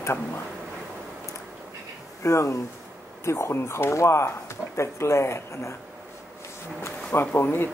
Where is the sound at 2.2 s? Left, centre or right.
Left.